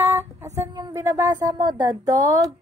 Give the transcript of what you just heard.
Asan yung binabasa mo? The dog.